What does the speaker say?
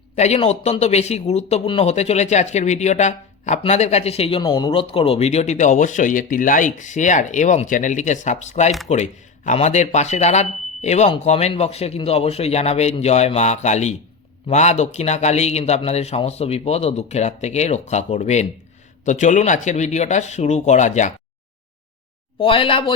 তাই জন্য অত্যন্ত বেশি গুরুত্বপূর্ণ হতে চলেছে আজকের ভিডিওটা আপনাদের কাছে। সেই জন্য অনুরোধ করব, ভিডিওটিতে অবশ্যই একটি লাইক, শেয়ার এবং চ্যানেলটিকে সাবস্ক্রাইব করে আমাদের পাশে দাঁড়ান এবং কমেন্ট বক্সে কিন্তু অবশ্যই জানাবেন জয় মা কালী। মা দক্ষিণা কালী কিন্তু আপনাদের সমস্ত বিপদ ও দুঃখের হাত থেকে রক্ষা করবেন। তো চলুন আজকের ভিডিওটা শুরু করা যাক। পয়লা।